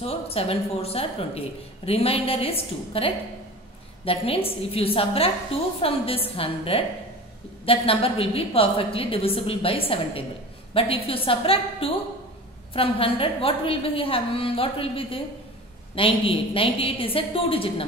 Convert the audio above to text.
So 7 4s are 28. Remainder is 2, correct? That means if you subtract 2 from this 100, that number will be perfectly divisible by 7 table. But if you subtract 2 from 100, what will be the 98. 98 is a 2-digit number.